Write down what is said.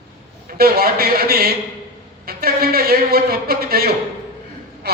అంటే వాటి అది ప్రత్యక్షంగా ఏమి వచ్చి ఉత్పత్తి చేయవు.